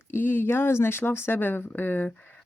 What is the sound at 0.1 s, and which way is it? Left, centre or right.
Speech, left.